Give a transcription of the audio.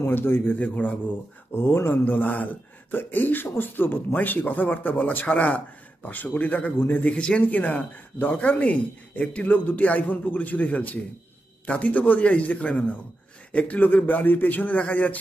দই বেঁধে ঘোরাবো, ও নন্দলাল। তো এই সমস্ত বদমাইশি কথাবার্তা বলা ছাড়া 500 কোটি টাকা গুনে দেখেছেন কিনা দরকার নেই। একটি লোক দুটি আইফোন পুকুরে ছুঁড়ে ফেলছে, তাতেই তো বোঝা যায় is a criminal. একটি লোকের বাড়ির পেছনে দেখা যাচ্ছে।